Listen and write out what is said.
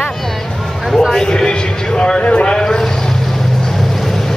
We'll introduce you to our drivers.